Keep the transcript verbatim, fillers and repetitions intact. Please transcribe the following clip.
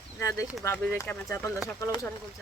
না দেখি ভাবির কেমন চাতান সকালে অবশ্য অনেক।